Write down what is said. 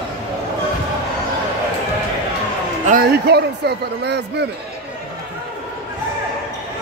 He caught himself at the last minute.